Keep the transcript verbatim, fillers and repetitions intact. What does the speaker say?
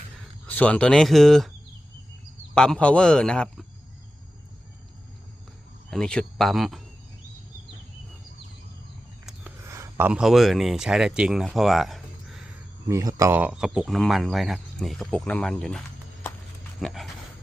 ส่วนตัวนี้คือ ปั๊ม power นะครับ อันนี้ชุดปั๊ม ปั๊ม power นี่ใช้ได้จริงนะ เพราะว่า มีเขาต่อกระปุกน้ำมันไว้นะครับ นี่กระปุกน้ำมันอยู่นี่ เนี่ย